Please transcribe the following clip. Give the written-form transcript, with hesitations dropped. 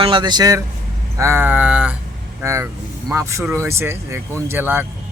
বাংলাদেশের মাপ শুরু হয়েছে যে কোন জেলা।